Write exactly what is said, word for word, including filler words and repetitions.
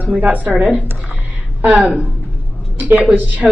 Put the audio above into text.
When we got started. Um, it was chosen.